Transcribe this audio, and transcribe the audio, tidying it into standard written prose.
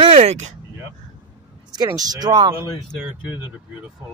Big. Yep. It's getting strong. They have lilies there too that are beautiful.